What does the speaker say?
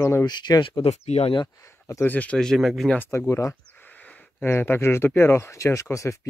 Ona już ciężko do wpijania, a to jest jeszcze ziemia gliniasta góra. Także już dopiero ciężko se wpijać.